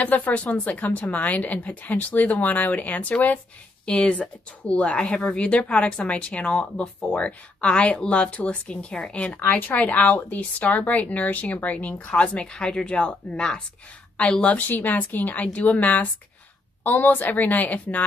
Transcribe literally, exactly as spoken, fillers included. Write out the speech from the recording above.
One of the first ones that come to mind, and potentially the one I would answer with, is Tula. I have reviewed their products on my channel before. I love Tula skincare, and I tried out the Starbright Nourishing and Brightening Cosmic Hydrogel Mask. I love sheet masking. I do a mask almost every night, if not